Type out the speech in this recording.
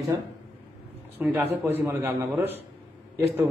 सुनिरहेको छ, पछि मलाई गाल नपरोस्। यस्तो।